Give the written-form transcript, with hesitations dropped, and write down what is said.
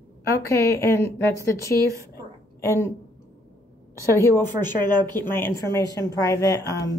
Okay, and that's the chief? Correct. And so he will for sure, though, keep my information private.